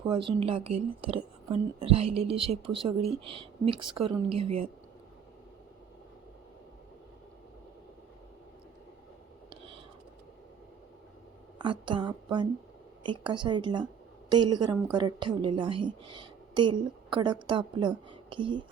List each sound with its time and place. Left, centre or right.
0.1 s a woman's voice: centre
11.6 s a woman's voice: centre